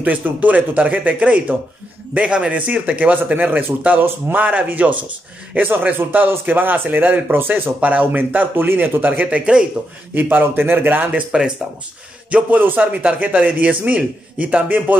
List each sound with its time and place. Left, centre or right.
0.0 s a man's voice: right
10.1 s a man's voice: right
11.1 s speech: centre